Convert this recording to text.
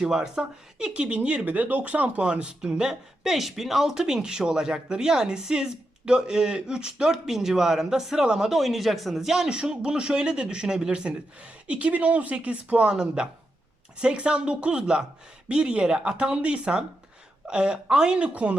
Varsa 2020'de 90 puan üstünde 5000 6000 kişi olacaktır. Yani siz 3-4 bin civarında sıralamada oynayacaksınız. Yani bunu şöyle de düşünebilirsiniz. 2018 puanında 89'la bir yere atandıysan aynı konu.